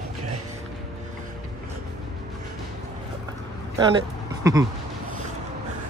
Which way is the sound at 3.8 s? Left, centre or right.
Centre.